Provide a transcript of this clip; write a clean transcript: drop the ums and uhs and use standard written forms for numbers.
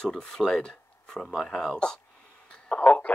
Sort of fled from my house. Okay.